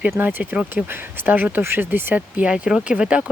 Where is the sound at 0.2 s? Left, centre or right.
Right.